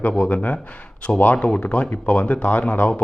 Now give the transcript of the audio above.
போகுதுன்னு. ஸோ வாட்டை விட்டுட்டோம். இப்போ வந்து தார்நாடாவை.